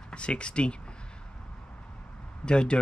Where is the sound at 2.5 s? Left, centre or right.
Left.